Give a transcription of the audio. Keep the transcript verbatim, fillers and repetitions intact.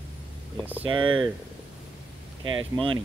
Yes, sir. Cash money.